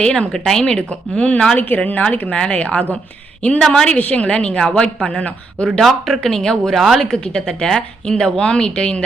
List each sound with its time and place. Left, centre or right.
0.0 s speech: centre
0.9 s a woman's voice: left
1.5 s a woman's voice: left
1.8 s a woman's voice: left
3.6 s a woman's voice: centre
5.8 s speech: centre
7.0 s speech: centre